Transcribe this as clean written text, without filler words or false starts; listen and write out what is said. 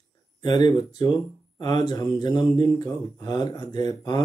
प्यारे बच्चों, आज हम जन्मदिन का उपहार अध्याय 5।